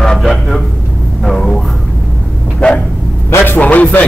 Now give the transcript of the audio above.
Objective? No. Okay. Next one, what do you think?